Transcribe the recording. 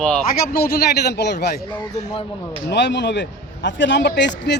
আগে আপনি ওজন আইডিয়া দেন পলাশ ভাই। ওজন 9 মণ হবে। 9 মণ হবে। আজকে নাম্বারটা স্ক্রিনে।